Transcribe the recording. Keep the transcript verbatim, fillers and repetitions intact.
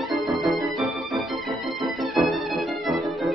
(no speech)